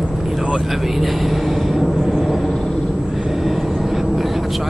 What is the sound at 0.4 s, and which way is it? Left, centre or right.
Vehicle, centre.